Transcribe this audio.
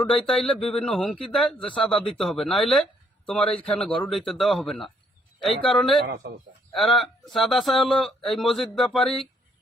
উঠাইতে আইলে বিভিন্ন হুমকি দেয় যে চাঁদা দিতে হবে, নাইলে তোমার এইখানে ঘর উঠাইতে দেওয়া হবে না। এই কারণে এরা চাঁদা চায় হলো এই মসজিদ ব্যাপারী।